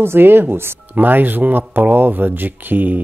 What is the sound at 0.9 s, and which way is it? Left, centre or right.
Speech, right.